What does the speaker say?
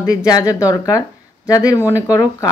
যা যা দরকার, যাদের মনে করো।